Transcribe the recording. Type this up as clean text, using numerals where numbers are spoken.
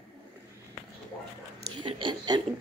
And